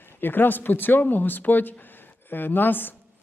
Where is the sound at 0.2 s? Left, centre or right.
Left.